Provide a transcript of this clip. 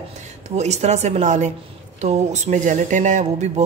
तो वो इस तरह से बना लें। तो उसमें जेलेटिन है, वो भी बहुत।